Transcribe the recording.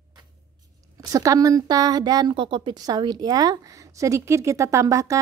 Sekam mentah dan kokopit sawit ya. Sedikit kita tambahkan.